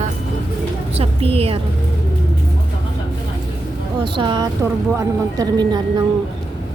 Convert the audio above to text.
Sa pier o sa turbo anumang terminal ng.